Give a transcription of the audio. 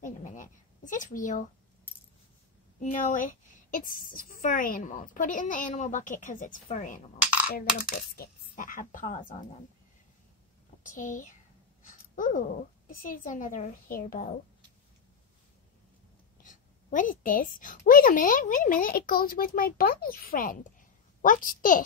Wait a minute. Is this real? No, it's fur animals. Put it in the animal bucket because it's fur animals. They're little biscuits that have paws on them. Okay. Ooh, this is another hair bow. What is this? Wait a minute, wait a minute. It goes with my bunny friend. Watch this.